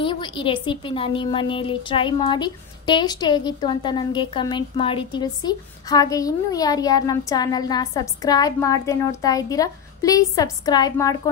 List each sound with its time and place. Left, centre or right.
0.0 s a woman's voice: centre